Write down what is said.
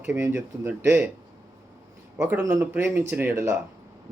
వాక్యం ఏం చెప్తుందంటే, ఒకడు నన్ను ప్రేమించిన ఎడల.